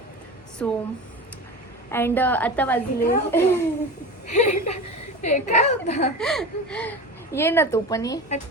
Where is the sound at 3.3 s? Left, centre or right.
Centre.